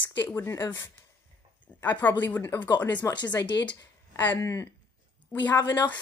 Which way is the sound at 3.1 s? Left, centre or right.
Left.